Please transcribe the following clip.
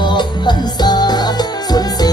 อกพรรษา สวนเส